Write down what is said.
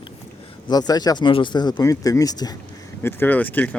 За цей час ми вже встигли помітити, в місті відкрились кілька.